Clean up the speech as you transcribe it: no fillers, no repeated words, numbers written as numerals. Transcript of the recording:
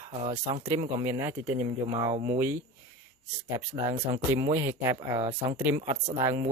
សង់ទ្រីមក៏មានដែរទីទៀតខ្ញុំយកមកមួយកែបស្ដើងសង់ទ្រីមមួយហើយកែបសង់ទ្រីមអត់ស្ដើងមួយ។